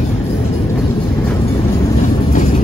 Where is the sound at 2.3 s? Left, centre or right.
Left.